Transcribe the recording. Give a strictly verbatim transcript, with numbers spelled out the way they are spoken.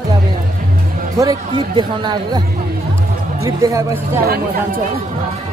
अब यहाँ थोरै क्लिप देखाउन आएको क्या, क्लिप देखाएपछि चाहिँ अब म जान्छु होइन।